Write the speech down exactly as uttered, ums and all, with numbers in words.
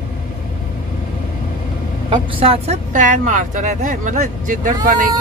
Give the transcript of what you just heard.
अब साथ साथ पैर मारता रहता है, मतलब जिधर बनेगी।